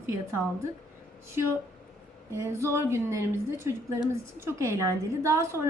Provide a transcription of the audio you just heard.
Fiyata aldık. Şu zor günlerimizde çocuklarımız için çok eğlenceli. Daha sonra